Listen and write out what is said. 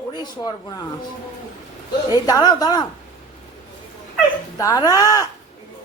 ওরে সর্বনাশ! এই দাঁড়াও দাঁড়াও দাঁড়া।